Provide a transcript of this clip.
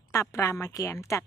ตับรามเกียรติ์จัด